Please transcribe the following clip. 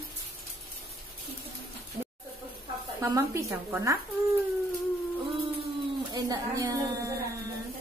Mamam pisang kau nak? Enaknya.